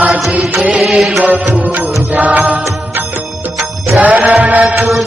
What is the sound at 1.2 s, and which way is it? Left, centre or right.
Music, right.